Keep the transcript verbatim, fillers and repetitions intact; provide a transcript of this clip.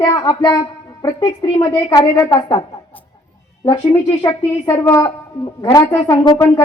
त्या आपल्या प्रत्येक स्त्रीमध्ये कार्यरत असतात. लक्ष्मीची शक्ती सर्व घराचं संगोपन.